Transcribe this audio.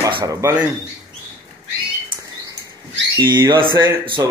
pájaros, ¿vale? Y va a ser sobre